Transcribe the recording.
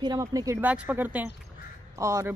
फिर हम अपने किट बैग्स पकड़ते हैं और।